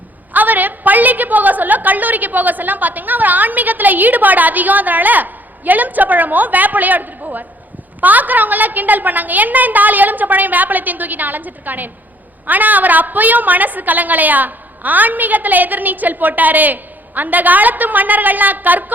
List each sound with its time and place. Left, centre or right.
0.3 s a woman's voice: right